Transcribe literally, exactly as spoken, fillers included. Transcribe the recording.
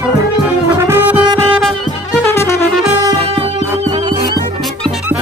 (no speech)